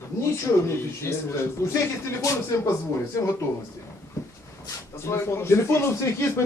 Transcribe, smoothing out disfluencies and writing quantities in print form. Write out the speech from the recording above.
Ничего не отвечает. У всех есть телефоны, всем позвонят, всем готовности. Телефон у всех есть.